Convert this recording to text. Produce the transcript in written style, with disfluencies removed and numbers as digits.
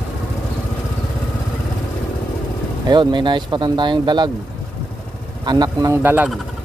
Ayun, may naispatan tayong dalag. Anak ng dalag.